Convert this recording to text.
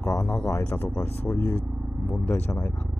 穴が開いたとかそういう問題じゃないな。